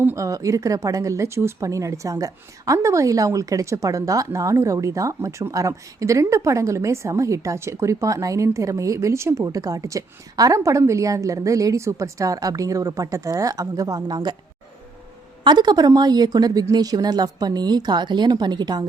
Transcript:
இருக்கிற படங்களில் சூஸ் பண்ணி நடிச்சாங்க. அந்த வகையில் அவங்களுக்கு கிடைச்ச படம் தான் நானும் ரவுடி தான் மற்றும் அறம். இந்த ரெண்டு படங்களுமே செம ஹிட் ஆச்சு. குறிப்பாக நயனின் திறமையை வெளிச்சம் போட்டு காட்டுச்சு. அறம் படம் வெளியானதுலேருந்து lady super star அப்படிங்கிற ஒரு பட்டத்தை அவங்க வாங்கினாங்க. அதுக்கப்புறமா இயக்குனர் விக்னேஷ் சிவனை லவ் பண்ணி கல்யாணம் பண்ணிக்கிட்டாங்க.